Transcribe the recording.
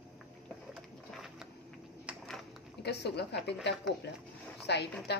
นี่ก็สุกแล้วค่ะ เป็นตากบแล้ว ใสเป็นตา